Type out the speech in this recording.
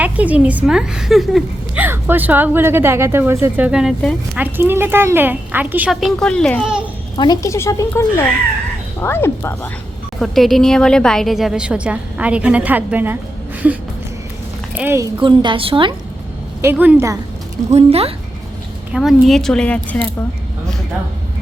একই জিনিস মা। ও সবগুলোকে দেখাতে বসেছে ওখানেতে। আর কি নিলে তাহলে? আর কি শপিং করলে? অনেক কিছু শপিং করলে? ওরে বাবা, টেডি নিয়ে বলে বাইরে যাবে সোজা, আর এখানে থাকবে না। এই গুন্ডা শোন, এ গুন্ডা, গুন্ডা কেমন নিয়ে চলে যাচ্ছে দেখো। আমাকে দাও।